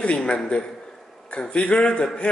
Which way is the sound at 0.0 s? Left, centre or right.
Left.